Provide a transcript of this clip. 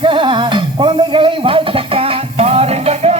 குழந்தைகளை வாழ்த்தக்கா. பாருங்க.